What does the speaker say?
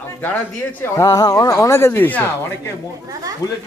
যারা দিয়েছে। হ্যাঁ, অনেকে দিয়েছে। না, অনেকে ভুলে।